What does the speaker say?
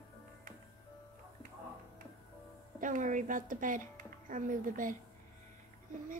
Don't worry about the bed. I'll move the bed in a minute.